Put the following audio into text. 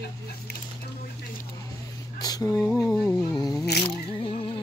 Two.